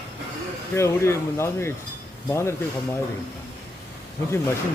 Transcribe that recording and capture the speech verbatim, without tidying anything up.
그래, 우리 뭐 나중에 마늘 데리고 가면 와야 되겠다. 정신 맛있네.